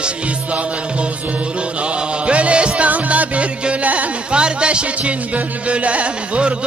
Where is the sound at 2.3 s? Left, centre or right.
Right.